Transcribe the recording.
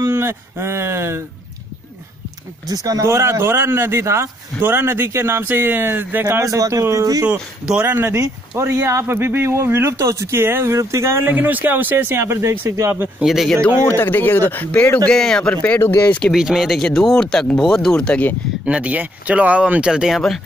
जिसका नाम धोरा नदी था, धोरा नदी के नाम से तो धोरा नदी। और ये आप अभी भी वो विलुप्त हो चुकी है, विलुप्ति का, लेकिन उसके अवशेष यहाँ पर देख सकते हो आप। ये देखिए दूर तक देखिए तो पेड़ उग गए हैं यहाँ पर, पेड़ उग गए इसके बीच में। ये देखिए दूर तक, बहुत दूर तक ये नदी है। चलो आओ हम चलते हैं यहाँ पर।